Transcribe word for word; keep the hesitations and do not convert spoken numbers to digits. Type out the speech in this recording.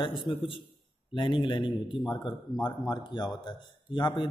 इसमें कुछ lining lining होती है, marker mark mark किया होता है। तो यहाँ पे।